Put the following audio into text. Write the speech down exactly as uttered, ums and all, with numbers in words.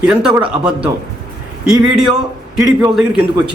ఇదంతా కూడా అబద్ధం. ఈ వీడియో టీడీపీ వాళ్ళ దగ్గరికి ఎందుకు వచ్చింది?